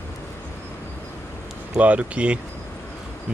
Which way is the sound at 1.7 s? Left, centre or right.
Right.